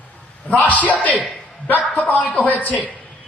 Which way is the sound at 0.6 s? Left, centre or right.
Left.